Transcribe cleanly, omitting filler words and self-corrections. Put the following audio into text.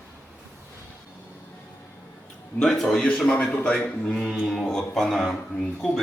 No i co, jeszcze mamy tutaj od pana Kuby.